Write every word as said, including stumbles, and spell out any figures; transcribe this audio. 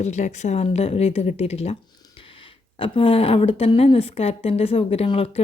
Relax ആവാനുള്ള ഒരു ഇത് കിട്ടിയിട്ടില്ല. അപ്പോൾ അവിടെ തന്നെ നിസ്കാരത്തിന്റെ സൗകര്യങ്ങളൊക്കെ.